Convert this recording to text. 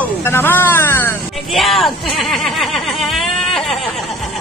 Ito naman! Yan!